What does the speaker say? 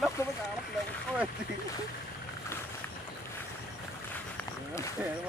കാണത്തില്ല.